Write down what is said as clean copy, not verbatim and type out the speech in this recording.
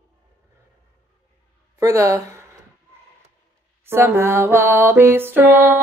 For the Somehow I'll Be Strong.